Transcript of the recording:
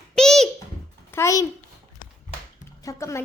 삑! 타임. 잠깐만.